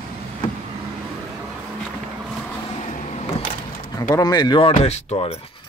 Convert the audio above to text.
Agora o melhor da história.